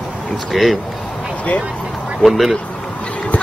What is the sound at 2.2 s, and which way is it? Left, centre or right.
Speech, centre.